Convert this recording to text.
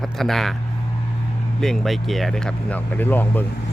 พัฒนา เร่งใบแก่เลยครับพี่น้องก็ได้ลองเบิ่ง